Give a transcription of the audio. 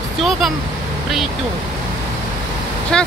Все вам придет. Сейчас.